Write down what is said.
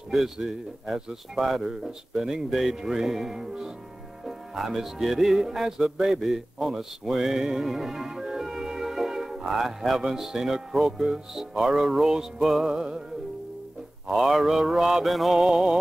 Busy as a spider spinning daydreams. I'm as giddy as a baby on a swing. I haven't seen a crocus or a rosebud or a robin on.